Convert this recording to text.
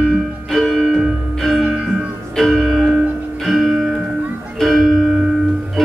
(no speech)